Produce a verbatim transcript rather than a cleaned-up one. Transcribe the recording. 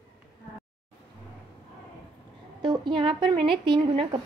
तो यहाँ पर मैंने तीन गुना कपड़ा।